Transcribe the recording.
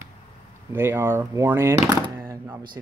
They are worn in, and obviously